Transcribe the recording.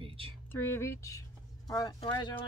Each. 3 of each? Why is there only